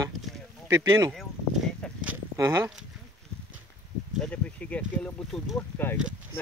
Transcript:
Pepino? Esse aqui. Aham. Aí depois cheguei aqui, ela botou duas cargas.